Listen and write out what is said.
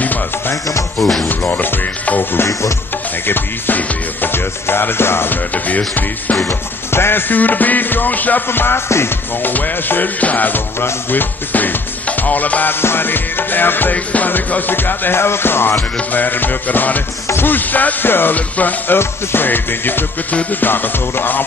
You must think I'm a fool, on the friends smoke a reefer. Think it be cheaper if I just got a job, learn to be a street sweeper. Dance to the beat, gon' shuffle my feet, gon' wear a shirt and tie, gon' run with the creep. All about money, ain't a damn thing funny, 'cause you got to have a con in this land of milk and honey. Push that girl in front of the train, then you took her to the doctor, told her I'm